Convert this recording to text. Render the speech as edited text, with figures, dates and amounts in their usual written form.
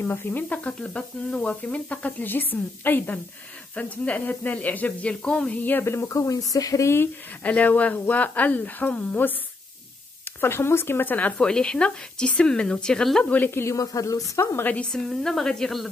في منطقة البطن وفي منطقة الجسم أيضا. فنتمنى انها تنال الإعجاب ديالكم. هي بالمكون السحري الا وهو الحمص. فالحمص كما تنعرفوا عليه حنا تيسمن وتيغلظ، ولكن اليوم في هذه الوصفة ما غادي يسمننا ما غادي يغلظ.